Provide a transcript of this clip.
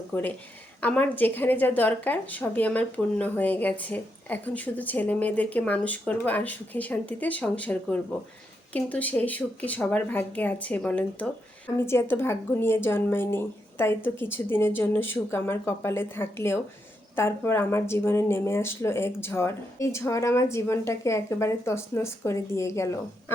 করে। আমার যেখানে যা দরকার সবই আমার পূর্ণ হয়ে গেছে। এখন শুধু ছেলে মেয়েদেরকে মানুষ করব আর সুখে শান্তিতে সংসার করব। কিন্তু সেই সুখ কি সবার ভাগ্যে আছে বলেন তো? আমি যে এত ভাগ্য নিয়ে জন্মাইনি, তাই তো কিছুদিনের জন্য সুখ আমার কপালে থাকলেও তারপর আমার জীবনে নেমে আসলো এক ঝড়। এই ঝড় আমার জীবনটাকে একেবারে তছনছ করে দিয়ে গেল।